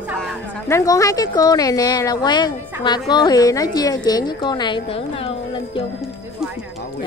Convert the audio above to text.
Nên con thấy cái cô này nè là quen, mà cô thì nói chia chuyện với cô này tưởng đâu lên chung.